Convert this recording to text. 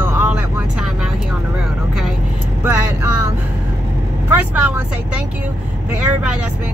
All at one time out here on the road, okay? But first of all, I want to say thank you for everybody that's been